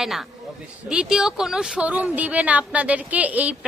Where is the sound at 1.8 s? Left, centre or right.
Right.